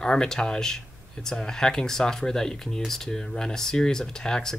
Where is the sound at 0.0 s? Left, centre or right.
Centre.